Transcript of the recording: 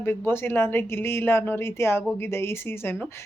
Big boss ಇಲ್ಲ ಅಂದರೆ ಗಿಲ್ಲಿ ಇಲ್ಲ ಅನ್ನೋ ರೀತಿ ಆಗೋಗಿದೆ ಈ ಸೀಸನ್ನು.